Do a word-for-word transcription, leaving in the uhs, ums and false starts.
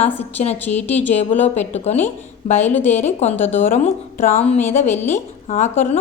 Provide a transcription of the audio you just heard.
రాసిచ్చిన చీటీ జేబులో పెట్టుకుని బయలుదేరి కొంతదూరము ట్రామ్ మీద వెళ్ళి ఆఖరున.